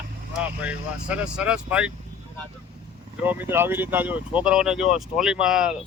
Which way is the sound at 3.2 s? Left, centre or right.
Centre.